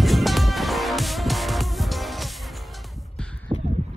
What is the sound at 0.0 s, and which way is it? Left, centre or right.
Music, centre.